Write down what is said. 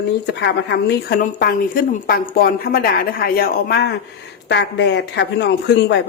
วันนี้จะพามาทำนี่ขนมปังนี่คือขนมปังปอนด์ธรรมดานะคะอย่าเอามาตากแดดค่ะพี่น้องพึ่งไว้